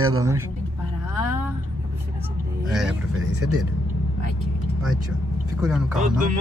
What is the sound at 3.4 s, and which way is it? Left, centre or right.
Speech, right.